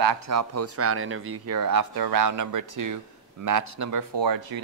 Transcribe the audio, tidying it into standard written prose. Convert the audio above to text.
Back to our post-round interview here after round number 2, match number 4, June.